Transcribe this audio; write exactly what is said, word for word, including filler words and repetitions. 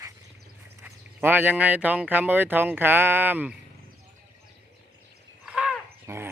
ว่ายังไงทองคำเอ้ยทองคำ